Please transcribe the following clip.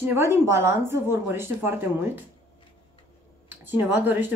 Cineva din balanță vă urmărește foarte mult. Cineva dorește